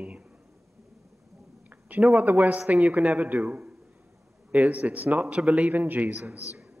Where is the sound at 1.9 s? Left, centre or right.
Right.